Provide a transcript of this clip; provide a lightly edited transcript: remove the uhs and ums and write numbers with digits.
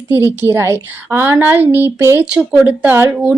வைத்திருக்கிறாய். ஆனால் நீ பேச்சு கொடுத்தால் உன்.